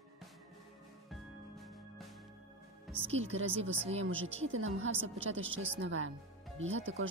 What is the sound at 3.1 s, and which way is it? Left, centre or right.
Speech, right.